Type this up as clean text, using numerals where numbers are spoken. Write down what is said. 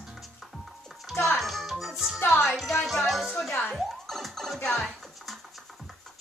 Die. Let's die. We gotta die. Let's go die. Go die.